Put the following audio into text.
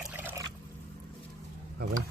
ครับผม